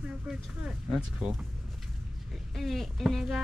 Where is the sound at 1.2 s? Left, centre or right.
Centre.